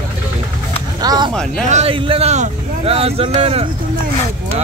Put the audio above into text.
ஆமா, என்ன? இல்லண்ணா, நான் சொல்ல.